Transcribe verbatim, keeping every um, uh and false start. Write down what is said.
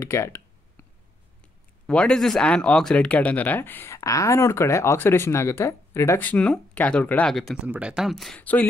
Cat. What is this an ox red cat ಅಂದರೆ, anode ಕಡೆ oxidation ಆಗುತ್ತೆ, reduction cathode ಕಡೆ ಆಗುತ್ತೆ ಅಂತ ಅಂದ್ಬಿಟ್ಟು, ಆಯಿತಾ? ಸೊ ಇಲ್ಲಿ.